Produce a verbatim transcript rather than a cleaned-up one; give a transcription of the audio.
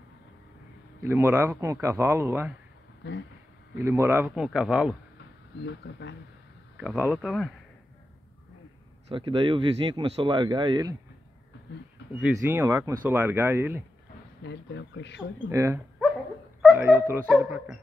Ele morava com o cavalo lá. Hã? Ele morava com o cavalo. E o cavalo? O cavalo tá lá. Só que daí o vizinho começou a largar ele. O vizinho lá começou a largar ele. Largar o cachorro? É. Aí eu trouxe ele pra cá.